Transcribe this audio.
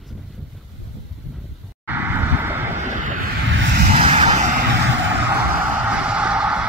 (no speech)